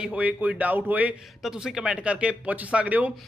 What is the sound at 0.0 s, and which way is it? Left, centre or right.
A man's voice, right.